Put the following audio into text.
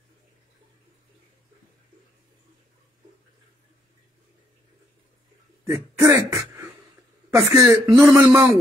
Des traîtres. Parce que normalement,